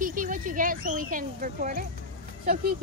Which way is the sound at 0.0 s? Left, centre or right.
Centre.